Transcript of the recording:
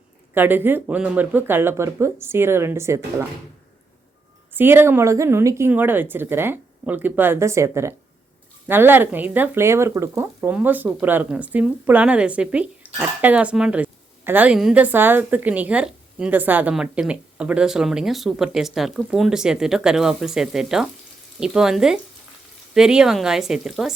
கடுகு, உளுந்தம்பருப்பு, கடலப்பருப்பு, சீரகம் ரெண்டு சேர்த்துக்கலாம். சீரக மிளகு நுணுக்கிங்கோட வச்சுருக்கிறேன். உங்களுக்கு இப்போ அதுதான் சேர்த்துறேன். நல்லா இருக்குங்க. இதுதான் ஃப்ளேவர் கொடுக்கும். ரொம்ப சூப்பராக இருக்கும். சிம்பிளான ரெசிபி, அட்டகாசமான ரெசிபி. அதாவது இந்த சாதத்துக்கு நிகர் இந்த சாதம் மட்டுமே அப்படி தான் சொல்ல முடியுங்க. சூப்பர் டேஸ்ட்டாக இருக்கும். பூண்டு சேர்த்துக்கிட்டோம், கருவேப்பிலை சேர்த்துக்கிட்டோம். இப்போ வந்து பெரிய வெங்காயம் சேர்த்துருக்கோம்.